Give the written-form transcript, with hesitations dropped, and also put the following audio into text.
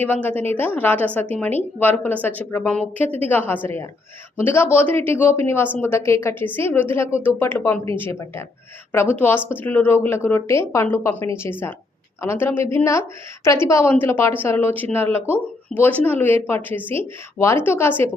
దివంగత నేత రాజా సతీమణి వరుపుల సత్యప్రభ ముఖ్య అతిథిగా హాజరయ్యారు. ముందుగా బోదిరెడ్డి గోపి నివాసం వద్ద కేక్ కట్ చేసి వృద్ధులకు దుప్పట్లు పంపిణీ చేపట్టారు. ప్రభుత్వ ఆసుపత్రిలో రోగులకు రొట్టె, పండ్లు పంపిణీ చేశారు. అనంతరం విభిన్న ప్రతిభావంతుల పాఠశాలలో చిన్నారులకు భోజనాలు ఏర్పాటు చేసి వారితో కాసేపు